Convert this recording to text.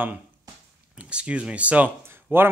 Excuse me. So what I'm